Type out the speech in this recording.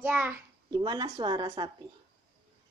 Gimana suara sapi?